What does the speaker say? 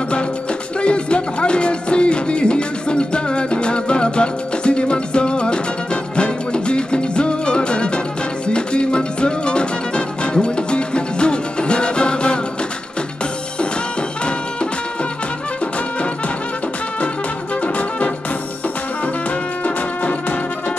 رئيس البحر يا سيدي يا سلطان يا بابا سيدي منصور، هاي ونجيك نزور سيدي منصور، ونجيك نزور يا بابا.